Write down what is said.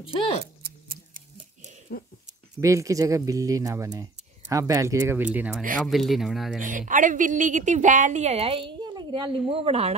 Bell की जगह बिल्ली ना बने। हाँ, बैल की जगह बिल्ली ना बने। अब बिल्ली ना बना देना कहीं। अरे बिल्ली कितनी बैल ही है यार, ये लग रहा मुंह बनाना।